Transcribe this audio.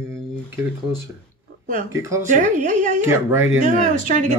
Get it closer. Well, get closer. There, yeah. Get right in there. I was trying to get.